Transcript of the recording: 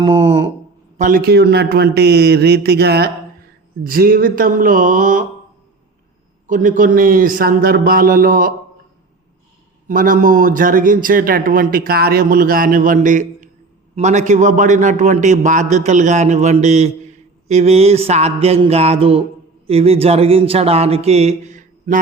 పలికి ఉన్నటువంటి రీతిగా జీవితంలో కొన్ని కొన్ని సందర్భాలలో మనము జరిగించేటటువంటి కార్యములు కానివ్వండి, మనకి ఇవ్వబడినటువంటి బాధ్యతలు కానివ్వండి, ఇవి సాధ్యం కాదు, ఇవి జరిగించడానికి నా.